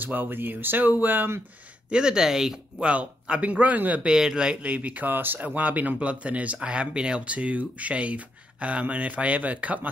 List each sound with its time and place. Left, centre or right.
0.0 s speech: right
1.9 s speech: centre
2.8 s speech: right
4.0 s speech: centre
4.6 s speech: right